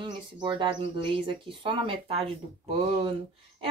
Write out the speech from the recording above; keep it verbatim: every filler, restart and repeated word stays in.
Esse bordado inglês aqui só na metade do pano. É.